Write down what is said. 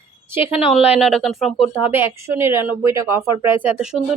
সেখানে online order confirm করতে হবে। 199 টাকা অফার প্রাইসে এত সুন্দর।